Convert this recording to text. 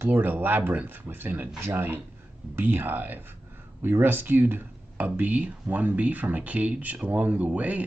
Explored a labyrinth within a giant beehive. We rescued a bee, one bee from a cage along the way.